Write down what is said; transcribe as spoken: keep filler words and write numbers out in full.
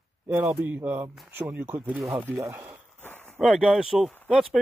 And I'll be uh, showing you a quick video how to do that. All right, guys, so that's basically